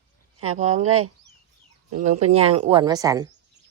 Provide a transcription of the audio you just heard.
หาพองเลย เบิ่งเพิ่นย่างอ้วนว่าสัน